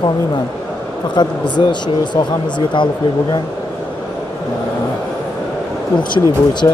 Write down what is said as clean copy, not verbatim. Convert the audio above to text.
Olmayman. Faqat bizni shu sohamizga taalluqli bo'lgan urug'chilik bo'yicha.